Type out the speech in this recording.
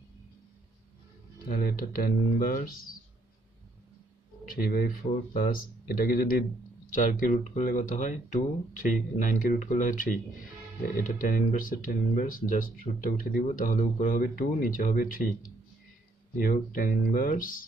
তাহলে এটা tan inverse 3 by 4 plus, এটাকে যদি চারকে রুট করলে কত হয়? টু, থ্রি, নাইনকে রুট করলে হয় থ্রি। এটা টেন ইনভার্সের tan inverse, just রুটটা উঠে দিব। তাহলে উপরে হবে টু, নিচে হবে থ্রি, বিয়োগ টেন ইনভার্স।